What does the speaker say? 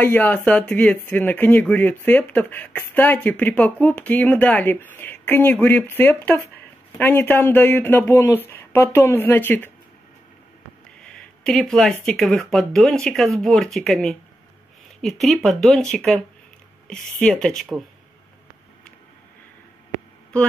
Я, соответственно, книгу рецептов. Кстати, при покупке им дали книгу рецептов. Они там дают на бонус. Потом, значит, 3 пластиковых поддончика с бортиками и 3 поддончика в сеточку.